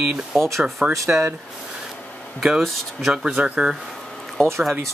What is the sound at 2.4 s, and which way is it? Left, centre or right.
Speech, centre.